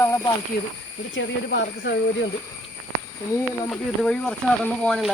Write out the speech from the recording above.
അവിടെ പാർക്ക് ചെയ്ത് ഒരു ചെറിയൊരു പാർക്ക് സൗകര്യമുണ്ട്. ഇനി നമുക്ക് ഇതുവഴി കുറച്ച് നടന്ന് പോകാനുണ്ട്.